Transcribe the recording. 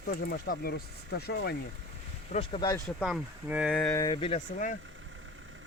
Теж масштабно розташовані. Трошки далі там біля села.